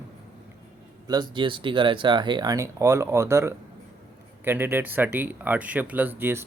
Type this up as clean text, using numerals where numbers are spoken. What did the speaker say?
Plus GST करायचं आहे आणि ऑल अदर कॅन्डिडेटसाठी 800 प्लस GST.